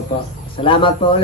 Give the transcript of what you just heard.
Po. Salamat po.